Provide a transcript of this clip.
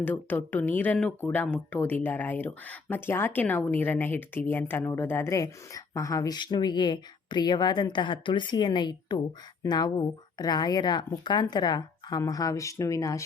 ಒಂದು ತೊಟ್ಟು ನೀರನ್ನು ಕೂಡ ಮುಟ್ಟೋದಿಲ್ಲ ರಾಯರು. ಮತ್ತು ಯಾಕೆ ನಾವು ನೀರನ್ನು ಇಡ್ತೀವಿ ಅಂತ ನೋಡೋದಾದರೆ, ಮಹಾವಿಷ್ಣುವಿಗೆ ಪ್ರಿಯವಾದಂತಹ ತುಳಸಿಯನ್ನು ಇಟ್ಟು ನಾವು ರಾಯರ ಮುಖಾಂತರ ಆ ಮಹಾವಿಷ್ಣುವಿನ.